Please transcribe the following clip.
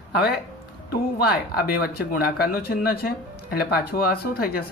હવે 2y, આ બે વચ્ચે ગુણાકારનું ચિહ્ન છે, એટલે પાછું આ શું થઈ જશે?